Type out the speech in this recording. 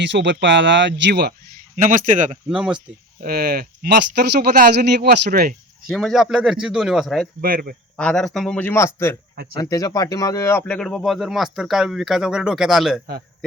सोबत पाहिला जीवा. नमस्ते दादा. नमस्ते. मास्तर सोबत अजून एक वासरू आहे. हे म्हणजे आपल्या घरचीच दोन्ही वासरं आहेत. बर बर आधारस्तंभ म्हणजे मास्तर. आणि त्याच्या पाठीमागे आपल्याकडे बाबा जर मास्तर काय विकायचं वगैरे डोक्यात आलं.